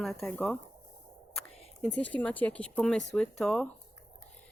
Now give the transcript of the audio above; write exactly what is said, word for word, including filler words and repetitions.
Tego. Więc jeśli macie jakieś pomysły, to